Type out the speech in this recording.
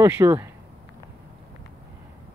Pressure.